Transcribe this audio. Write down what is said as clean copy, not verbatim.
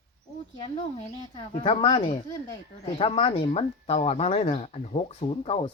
ปูเขียนลงให้แน่ค่ะ ที่ทำมานี่ ขึ้นได้ตัวใด ที่ทำมานี่มันตลอดมาเลยนะอัน609